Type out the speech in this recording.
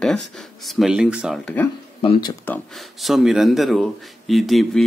As smelling సాల్ట్గా మనం చెప్తాం. So మీరందరూ ఇది.